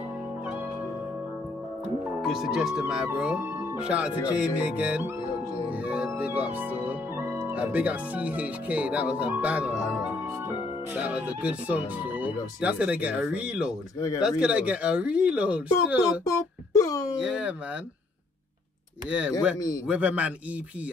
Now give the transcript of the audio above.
Good suggestion, my bro. Shout out to Jamie again. Big up Jamie. Yeah, big up still. Big up CHK. That was a banger. That was a good song still. That's gonna get a reload. That's gonna get a reload. Boom, boom, boom, boom. Yeah, man. Yeah, Weatherman EP.